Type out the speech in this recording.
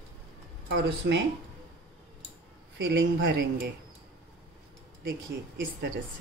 और उसमें फिलिंग भरेंगे। देखिए इस तरह से।